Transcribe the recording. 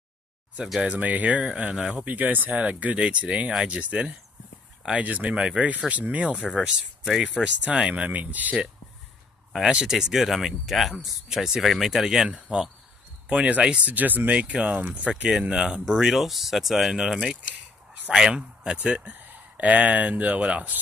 What's up, guys? Omega here, and I hope you guys had a good day today. I just did. I just made my very first meal for very first time. I mean, shit. That shit tastes good. I mean, God, I'm trying to see if I can make that again. Well, point is, I used to just make freaking burritos. That's what I know how to make. Fry them. That's it. And what else?